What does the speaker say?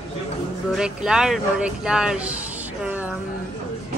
Börekler, börekler.